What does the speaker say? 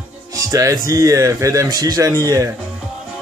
Steht hier, fährt am Skischein hier.